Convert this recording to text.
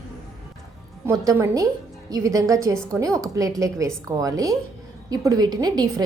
మొత్తం అన్నీ ఈ విధంగా చేసుకొని ఒక ప్లేట్లోకి వేసుకోవాలి. ఇప్పుడు వీటిని డీప్ ఫ్రై.